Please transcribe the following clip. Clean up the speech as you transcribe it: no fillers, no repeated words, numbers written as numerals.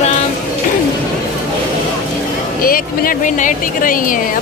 एक मिनट भी नहीं टिक रही हैं।